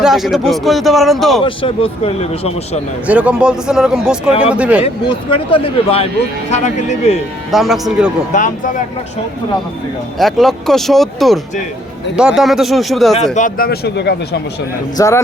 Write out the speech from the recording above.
আসলে তো বুঝ করে দিতে পারবেন তো? অবশ্যই বুঝ করে নেবে, সমস্যা নাই। যেরকম বলতেছেন ওরকম বুঝ করে কিন্তু দিবেন। বুঝ করে তো নেবে ভাই, বুঝ ছাড়া কি নেবে? দাম রাখছেন কিরকম? দাম চাবে 1,70,000 টাকা। 1,70,000। জি। দর দামে তো সুযোগ সুবিধা আছে। হ্যাঁ, দর দামের সুযোগ আছে, সমস্যা নাই। যারা।